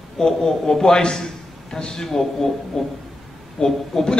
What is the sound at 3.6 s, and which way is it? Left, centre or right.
Speech, left.